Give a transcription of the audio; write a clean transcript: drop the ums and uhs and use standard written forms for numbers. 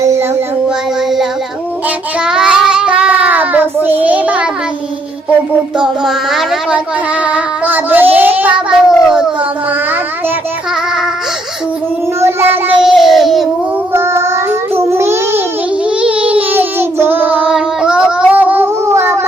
আল্লাহু আল্লাহু। একা একা বসে ভাবি প্রভু তোমার কথা, কবে পাবো তোমার দেখা? শূন্য লাগে ভুবন তুমি বিহীন জীবন, ও প্রভু।